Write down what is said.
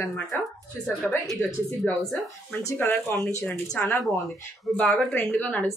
అనమాట. చూసారు కదా, ఇది వచ్చేసి బ్లౌజ్. మంచి కలర్ కాంబినేషన్ అండి, చాలా బాగుంది. ఇప్పుడు బాగా ట్రెండ్గా నడుస్తుంది.